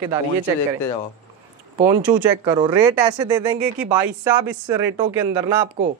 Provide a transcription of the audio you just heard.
ये चेक करें, जाओ पोंचू चेक करो। रेट ऐसे दे देंगे कि भाई साहब इस रेटों के अंदर ना आपको।